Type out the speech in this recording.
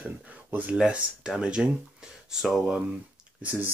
Was less damaging. So this is.